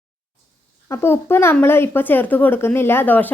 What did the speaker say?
അപ്പോൾ ഉപ്പ് നമ്മൾ ഇപ്പോൾ ചേർത്ത് കൊടുക്കുന്നില്ല. ദോശ.